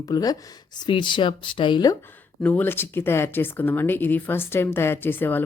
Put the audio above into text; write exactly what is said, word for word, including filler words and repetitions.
సింపుల్గా sweet shop style నువ్వుల చిక్కీ తయారు చేసుకుందామండి. ఇది ఫస్ట్ టైం తయారు చేసే వాళ్ళు.